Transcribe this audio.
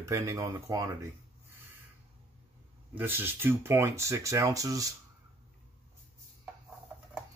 Depending on the quantity. This is 2.6 ounces.